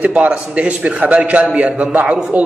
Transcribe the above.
Barəsində heç bir xəbər gəlməyən və məruf olmayan.